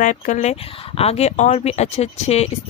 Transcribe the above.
कर ले। आगे और भी अच्छे अच्छे इस।